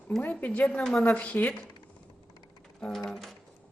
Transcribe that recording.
Ми під'єднуємо на вхід.